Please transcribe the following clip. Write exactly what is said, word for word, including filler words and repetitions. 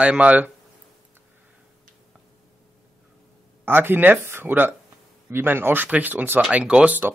Einmal Arkhinev oder wie man ihn ausspricht, und zwar ein Ghost.